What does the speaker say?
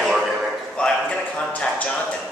Organic. Well, I'm going to contact Jonathan.